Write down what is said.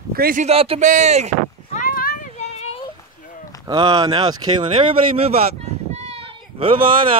Gracie's out the bag. I want a bag. Oh, now it's Caitlin. Everybody move up. Move on up.